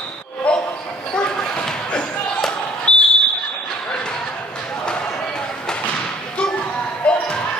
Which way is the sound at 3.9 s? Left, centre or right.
Centre.